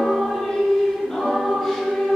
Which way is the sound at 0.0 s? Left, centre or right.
Centre.